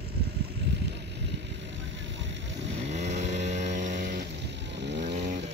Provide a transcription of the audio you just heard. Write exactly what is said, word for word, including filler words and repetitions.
(no speech)